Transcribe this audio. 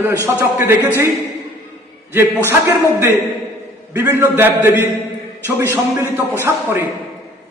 সচক্ষে দেখেছি যে পোশাকের মধ্যে বিভিন্ন দেবদেবীর ছবি সম্মিলিত পোশাক পরে।